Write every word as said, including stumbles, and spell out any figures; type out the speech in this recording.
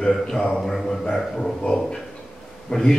Bit, uh, when it went back for a vote. But he's